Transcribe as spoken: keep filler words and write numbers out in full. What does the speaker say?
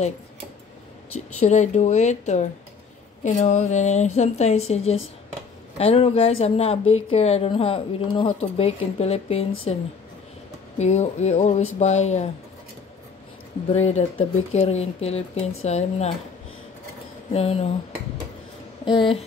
Like, should I do it or, you know, then sometimes you just, I don't know, guys, I'm not a baker. I don't know how, we don't know how to bake in Philippines, and we we always buy uh, bread at the bakery in Philippines. So I'm not, no, no. Eh,